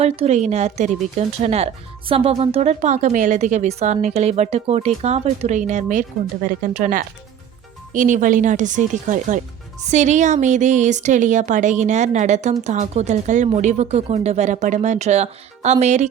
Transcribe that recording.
காவல்துறையினர் தெரிவிக்கின்றனர். சம்பவம் தொடர்பாக மேலதிக விசாரணைகளை வட்டுக்கோட்டை காவல்துறையினர் மேற்கொண்டு வருகின்றனர். இனி வெளிநாட்டு செய்திகள். சிரியா மீது இஸ்ரேலிய படையினர் நடத்தும் தாக்குதல்கள் முடிவுக்கு கொண்டு வரப்படும் என்று அமெரிக்க